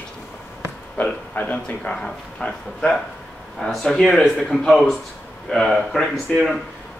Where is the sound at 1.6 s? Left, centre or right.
Centre.